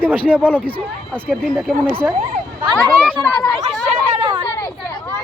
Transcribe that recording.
দিবস নিয়ে বলো কিছু, আজকের দিনটা কেমন হয়েছে? বলো, সমস্যা।